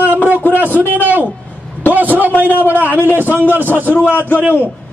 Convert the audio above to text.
हाम्रो कुरा सुनेनौ। दोस्रो महिनाबाट हामीले सङ्घर्ष सुरुवात गर्यौं।